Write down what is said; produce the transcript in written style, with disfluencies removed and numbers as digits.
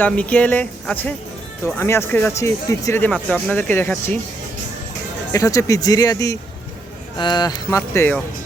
মিকেলে আছে। তো আমি আজকে যাচ্ছি পিজ্জেরিয়া দি মাত্তেও, আপনাদেরকে দেখাচ্ছি। এটা হচ্ছে পিজ্জেরিয়া দি মাত্তেও।